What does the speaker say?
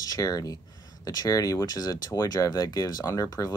Charity. The charity, which is a toy drive that gives underprivileged